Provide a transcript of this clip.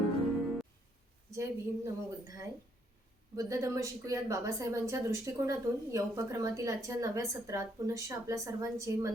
जय भीम, नमो बुद्धाय. बुद्ध धम्म शिकूयात बाबासाहेबांच्या दृष्टिकोनातून या उपक्रमातील आजच्या नव्या सत्रात पुनश्च आपल्या सर्वांचे.